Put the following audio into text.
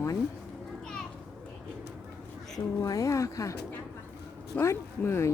อน สวยอะค่ะ วัดมือ